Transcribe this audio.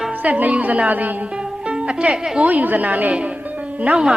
12 ယူဇနာစီအထက်9 ယူဇနာနဲ့နောက်မှ။